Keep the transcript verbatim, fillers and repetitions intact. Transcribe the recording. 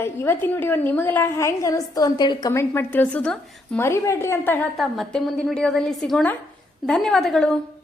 ಇವತ್ತಿನ ವಿಡಿಯೋ ನಿಮಗೆಲ್ಲ ಹೆಂಗೆ ಅನಿಸ್ತು ಅಂತೇಳಿ ಕಮೆಂಟ್ ಮಾಡಿ ತಿಳಿಸೋದು ಮರಿಬೇಡ್ರಿ ಅಂತ ಹೇಳ್ತಾ ಮತ್ತೆ ಮುಂದಿನ ವಿಡಿಯೋದಲ್ಲಿ ಸಿಗೋಣ. ಧನ್ಯವಾದಗಳು.